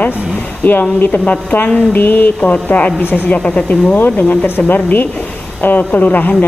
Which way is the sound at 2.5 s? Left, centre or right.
Left.